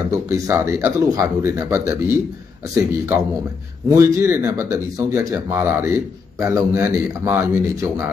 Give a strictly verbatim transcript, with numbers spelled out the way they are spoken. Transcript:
တို့ကိစ္စတွေအဲ့လိုဟာမျိုးတွေနဲ့ပတ်သက်ပြီးအဆင်ပြေကောင်းမွန်မယ်။ငွေကြေးတွေနဲ့ပတ်သက်ပြီးဆုံးဖြတ်ချက်မှားတာတွေဘဏ်လုပ်ငန်းတွေအမှားအယွင်းတွေကြုံတာ။